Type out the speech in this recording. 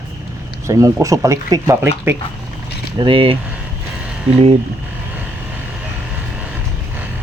Sa imong kusog, palikpik ba, palikpik. Dire, kilid.